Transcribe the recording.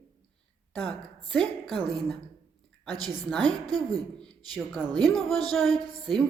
Так, це калина. А чи знаєте ви, що калину вважають символом